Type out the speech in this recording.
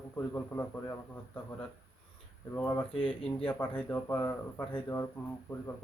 পরিকল্পনা করে আমাকে হত্যা করার এবং আমাকে ইন্ডিয়া পাঠাই দেওয়ার পরিকল্পনা।